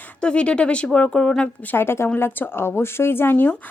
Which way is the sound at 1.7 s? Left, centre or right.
Left.